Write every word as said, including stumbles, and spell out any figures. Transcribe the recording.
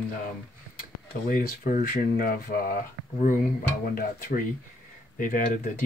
Um, the latest version of uh, Room uh, one point three, they've added the